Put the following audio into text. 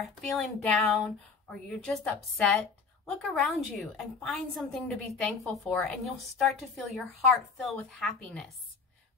Feeling down or you're just upset, look around you and find something to be thankful for, and you'll start to feel your heart fill with happiness.